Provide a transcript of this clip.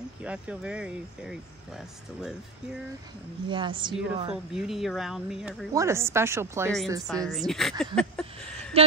Thank you. I feel very, very blessed to live here. And Yes, you are. Beautiful beauty around me everywhere. What a special place Very this is. inspiring. Now,